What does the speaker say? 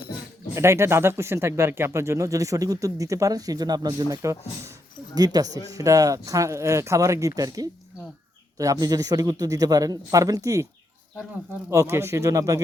এটা এটা দাদা কোশ্চেন থাকবে আর কি আপনার জন্য। যদি সঠিক উত্তর দিতে পারেন, সেই জন্য আপনার জন্য একটা গিফট আছে, সেটা খাবারের গিফট আর কি। তো আপনি যদি সঠিক উত্তর দিতে পারেন, পারবেন কি? ওকে, সেই জন্য আপনাকে।